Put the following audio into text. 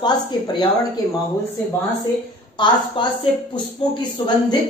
आसपास के पर्यावरण के माहौल से, वहां से आसपास से पुष्पों की सुगंधित।